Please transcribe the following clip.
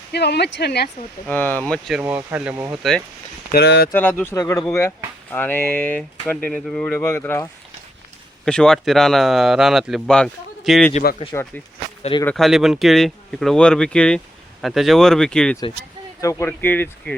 हे बघ, मच्छरने असं होतं. मच्छरमुळं खाल्ल्यामुळं होत आहे. तर चला दुसरा गड बघूया आणि कंटिन्यू तुम्ही व्हिडिओ बघत राहा. कशी वाटते रानातली बाग, केळीची बाग कशी वाटते. तर इकडं खाली पण केळी, इकडं वर बी केळी आणि त्याच्या वर बी केळीच आहे. चौकड केळीच केळी.